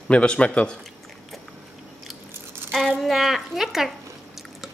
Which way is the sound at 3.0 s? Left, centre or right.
Centre.